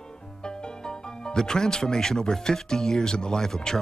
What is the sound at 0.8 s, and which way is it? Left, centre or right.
Speech, centre.